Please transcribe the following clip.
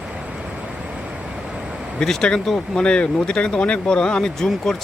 ব্রিজটা কিন্তু মানে নদীটা কিন্তু অনেক বড়। হ্যাঁ, আমি জুম করছি।